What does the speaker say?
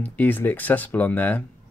Easily accessible on there.